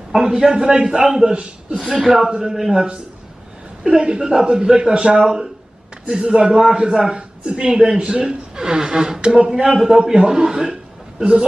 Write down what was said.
אז מ'האט געקענט פון ערגעץ אנדערש דאס צוריק ראטעווען דעם הפסד. געדענק איך דער טאטע האט געפרעגט א שאלה צו ס'איז א גלייכע זאך צו טון דעם שריט, און מ'האט אים געענטפערט על פי הלכה איז עס.